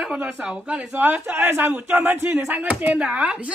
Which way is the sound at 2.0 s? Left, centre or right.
Right.